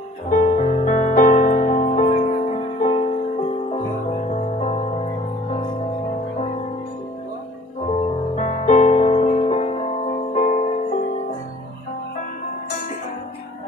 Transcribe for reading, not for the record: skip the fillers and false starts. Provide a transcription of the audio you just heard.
(no speech)